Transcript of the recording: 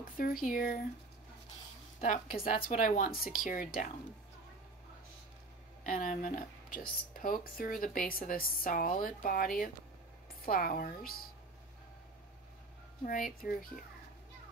Through here, that because that's what I want secured down. And I'm gonna just poke through the base of this solid body of flowers right through here.